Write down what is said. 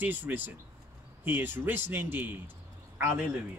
Is risen. He is risen indeed. Alleluia.